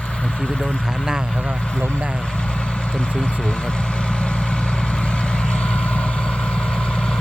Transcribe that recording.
บางทีไปโดนขาหน้าเขาก็ล้มได้ ต้นสูงสูงครับ